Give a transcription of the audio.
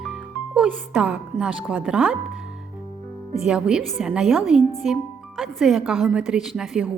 Ось так наш квадрат з'явився на ялинці. А це яка геометрична фігура?